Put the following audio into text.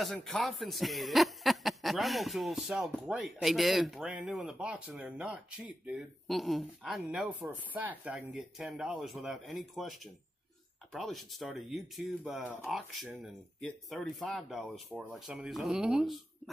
Doesn't confiscate it. Dremel tools sell great. They do. Brand new in the box, and they're not cheap, dude. Mm-mm. I know for a fact I can get $10 without any question. I probably should start a YouTube auction and get $35 for it like some of these other boys.